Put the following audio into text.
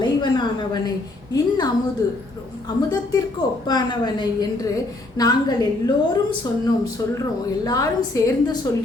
தலைவனானவனை, இன் அமுது அமுதத்திற்கு ஒப்பானவனை என்று நாங்கள் எல்லோரும் சொன்னோம், சொல்கிறோம், எல்லாரும் சேர்ந்து.